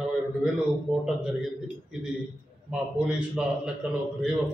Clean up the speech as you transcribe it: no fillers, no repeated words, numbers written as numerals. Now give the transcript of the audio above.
42,000 పోవటం జరిగింది. ఇది మా పోలీసుల లెక్కలో గ్రేవ్.